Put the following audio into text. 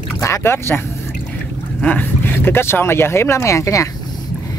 Tả kết nè. Cái kết son này giờ hiếm lắm nha cả nhà.